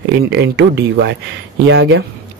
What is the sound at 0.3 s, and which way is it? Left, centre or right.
Speech, right.